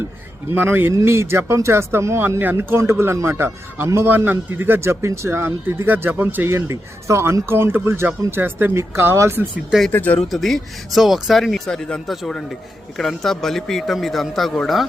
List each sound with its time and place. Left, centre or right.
0.5 s speech: right
6.5 s speech: right
9.9 s speech: left
10.2 s speech: centre